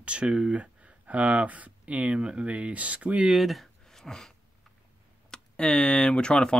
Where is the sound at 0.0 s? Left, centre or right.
Right.